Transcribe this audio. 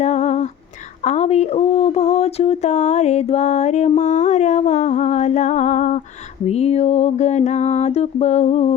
આવી ઊભો છું તારે દ્વાર મારા વાલા, વિયોગના દુઃખ બહુ.